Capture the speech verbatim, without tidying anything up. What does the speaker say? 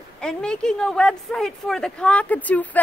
And making a website for the Cockatoo Fest.